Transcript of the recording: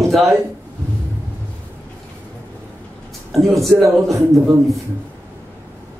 רבותיי, אני רוצה להראות לכם דבר נפלא.